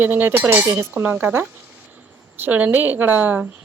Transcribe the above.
విధంగా అయితే ఫ్రై చేసేసుకున్నాం కదా. చూడండి ఇక్కడ.